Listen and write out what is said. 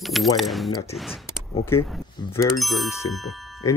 wire knot it. Okay, very, very simple.